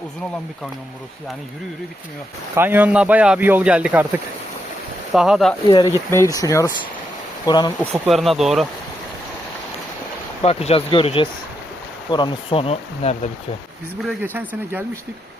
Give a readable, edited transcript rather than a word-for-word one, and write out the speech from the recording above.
Uzun olan bir kanyon burası. Yani yürü yürü bitmiyor. Kanyonla bayağı bir yol geldik artık. Daha da ileri gitmeyi düşünüyoruz. Buranın ufuklarına doğru. Bakacağız, göreceğiz. Buranın sonu nerede bitiyor. Biz buraya geçen sene gelmiştik.